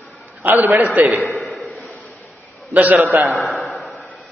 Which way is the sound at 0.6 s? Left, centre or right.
Right.